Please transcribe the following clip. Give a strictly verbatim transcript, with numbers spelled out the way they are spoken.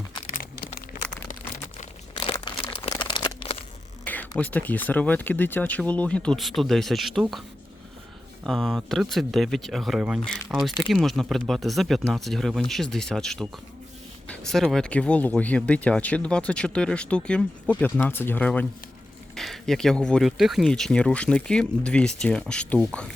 Ось такі серветки дитячі вологі, тут сто десять штук, тридцять дев'ять гривень. А ось такі можна придбати за п'ятнадцять гривень, шістдесят штук. Серветки вологі дитячі двадцять чотири штуки по п'ятнадцять гривень. Як я говорю, технічні рушники двісті штук.